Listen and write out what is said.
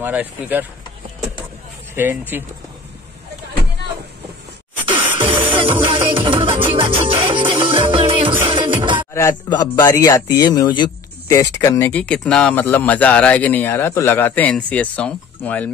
हमारा स्पीकर 6 इंची। अब बारी आती है म्यूजिक टेस्ट करने की, कितना मतलब मजा आ रहा है कि नहीं आ रहा। तो लगाते हैं NCS song mobile में।